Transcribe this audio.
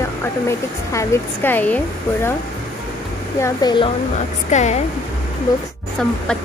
Automatic habits का है ये पूरा। यहाँ पे एलॉन मस्क का है बुक। संपत्ति।